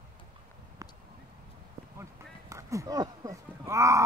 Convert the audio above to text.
Und.